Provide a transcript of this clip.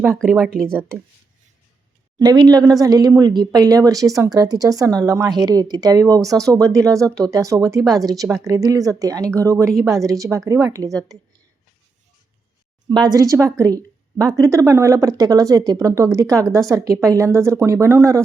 भाकरी वाटली जाते. नवीन लग्न झालेली मुलगी पहिल्या वर्षी संक्रांतीच्या सणाला माहेरी येते, त्यावेळी ववसासोबत दिला जातो, त्यासोबत ही बाजरीची भाकरी दिली जाते आणि घरोघरी ही बाजरीची भाकरी वाटली जाते. बाजरीची भाकरी तर बनवायला प्रत्येकालाच येते, परंतु अगदी कागदासारखी पहिल्यांदा जर कोणी बनवणार.